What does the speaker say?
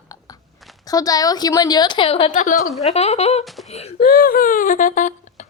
เข้าใจว่าคลิปมันเยอะแต่มันตลกนะ